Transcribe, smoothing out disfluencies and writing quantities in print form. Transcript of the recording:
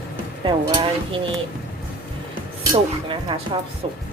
แต่ว่าที่นี้ สุกนะคะ ชอบสุก